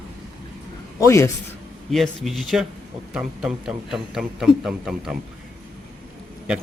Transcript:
O, jest, jest, widzicie? O tam, tam, tam, tam, tam, tam, tam, tam, tam. Jak